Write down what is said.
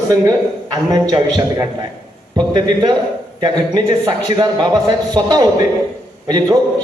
प्रसंग अण्णांच्या आयुष्यात घडलाय. फक्त तिथं त्या घटनेचे साक्षीदार बाबासाहेब स्वतः होते. म्हणजे जो.